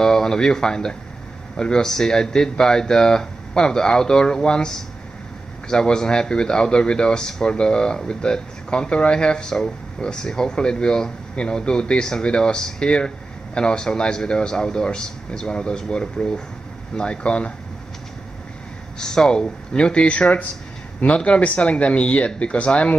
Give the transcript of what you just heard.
On the viewfinder, but we'll see. I did buy the one of the outdoor ones because I wasn't happy with the outdoor videos with that Contour I have, so we'll see. Hopefully it will, you know, do decent videos here and also nice videos outdoors. It's one of those waterproof Nikon. So new t-shirts, not gonna be selling them yet because I'm